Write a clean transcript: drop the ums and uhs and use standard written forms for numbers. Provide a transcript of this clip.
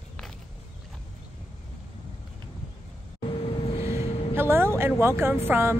Hello and welcome from